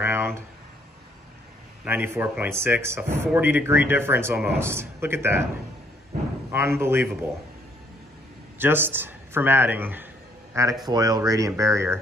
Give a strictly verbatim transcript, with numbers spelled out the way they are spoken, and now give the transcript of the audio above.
Around ninety-four point six, a forty degree difference almost. Look at that. Unbelievable. Just from adding atticfoil radiant barrier.